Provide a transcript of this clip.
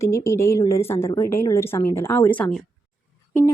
ഇടയിലുള്ളൊരു സന്ദർഭം, ഇടയിലുള്ളൊരു സമയമുണ്ടല്ലോ, ആ ഒരു സമയം. പിന്നെ.